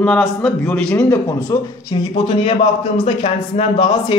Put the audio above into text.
Bunlar aslında biyolojinin de konusu. Şimdi hipotoniye baktığımızda kendisinden daha